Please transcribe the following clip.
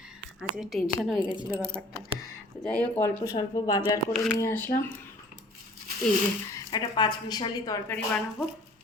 আজকে টেনশন হয়ে গেছিলো ব্যাপারটা। তো যাই হোক, অল্প স্বল্প বাজার করে নিয়ে আসলাম। এই যে একটা পাঁচমিশালি তরকারি বানাবো।